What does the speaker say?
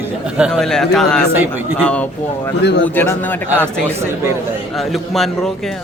അതുപോലെ പൂജയുടെ അന്ന് മറ്റേ casting list Luqman bro ഒക്കെ.